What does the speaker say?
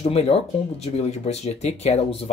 Do melhor combo de Beyblade Burst GT, que era os